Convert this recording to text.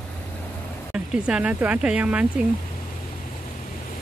Nah, di sana tuh ada yang mancing.